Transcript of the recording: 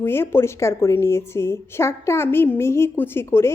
ধুয়ে পরিষ্কার করে নিয়েছি। শাকটা আমি মিহি কুচি করে